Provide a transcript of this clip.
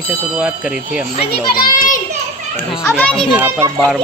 से शुरुआत करी थी हमने ब्लॉगिंग की, और इसलिए हम यहाँ पर बार।